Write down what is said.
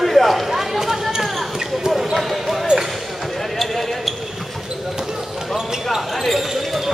Dale, no pasa nada. Dale, dale, dale, dale. Vamos, Mica, dale.